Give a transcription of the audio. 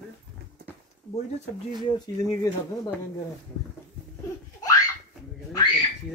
वही जो सब्जी जो सीजन के हिसाब से ना बागान।